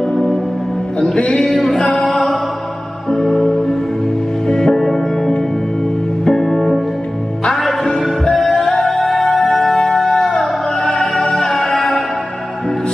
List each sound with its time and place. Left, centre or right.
1.1 s music: left
3.3 s music: centre
6.4 s music: centre
8.3 s music: centre